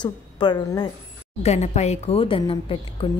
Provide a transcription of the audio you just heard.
Super ఉన్నాయి. గణపయ్యకు దండం పెట్టుకుని.